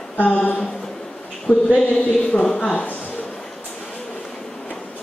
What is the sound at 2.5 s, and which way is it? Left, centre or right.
Speech, left.